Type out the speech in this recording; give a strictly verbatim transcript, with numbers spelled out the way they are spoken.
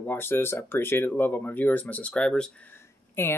Watch this. I appreciate it. Love all my viewers, my subscribers. And